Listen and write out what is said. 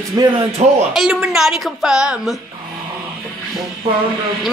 It's Mira and Towa. Illuminati confirm.